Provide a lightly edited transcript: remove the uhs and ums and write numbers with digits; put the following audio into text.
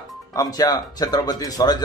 आमच्या छत्रपती स्वराज्य.